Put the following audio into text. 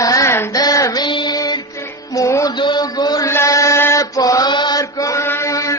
ஆண்ட வீட்டு முதுகுல போர்க்கொண்டு.